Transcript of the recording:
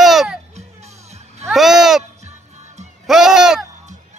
Hop! Hop! Hop!